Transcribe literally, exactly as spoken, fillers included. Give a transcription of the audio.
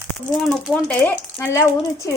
மூணு பூண்டு நல்லா உரித்து.